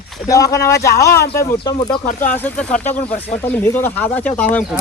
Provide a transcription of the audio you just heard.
દવાખાનામાં જાઓ આમ પછી મોટો મોટો ખર્ચો આવશે તો ખર્ચો કોણ ભરશે? પણ તમે નહીં તો હાદા છે તાવ એમ.